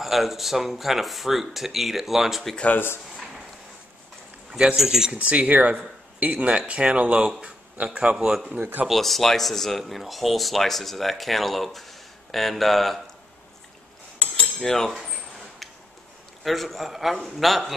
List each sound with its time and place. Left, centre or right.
0.0 s speech: centre
2.7 s speech: left
4.7 s speech: centre
5.1 s speech: right
7.2 s speech: centre
7.7 s speech: right
8.2 s speech: centre
8.5 s speech: right
8.8 s speech: centre
14.1 s cutlery: left
14.6 s speech: centre
16.4 s speech: centre